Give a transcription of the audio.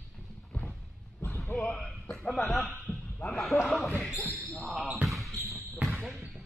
我篮板呢？篮板呢？啊！